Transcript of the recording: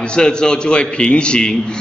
射之后就会平行。